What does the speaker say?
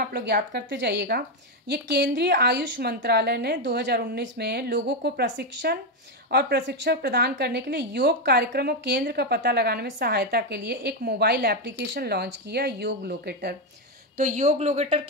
आप लोग याद करते जाइएगा। ये केंद्रीय आयुष मंत्रालय ने 2019 में लोगों को प्रशिक्षण और प्रशिक्षण प्रदान करने के लिए योग कार्यक्रम और केंद्र का पता लगाने में सहायता के लिए एक mobile application launch किया, योग लोकेटर। तो योग लोकेटर।